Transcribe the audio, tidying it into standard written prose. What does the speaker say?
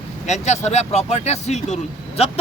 यांच्या सर्व प्रॉपर्ट्या सील करून जप्त.